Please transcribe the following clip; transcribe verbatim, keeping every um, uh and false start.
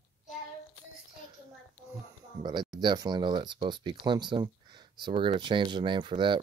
But I definitely know that's supposed to be Clemson. So we're gonna change the name for that.